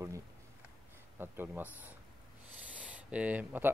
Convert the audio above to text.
になっております。また。